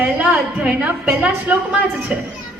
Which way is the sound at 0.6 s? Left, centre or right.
Centre.